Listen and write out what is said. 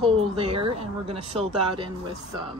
Hole there, and we're going to fill that in with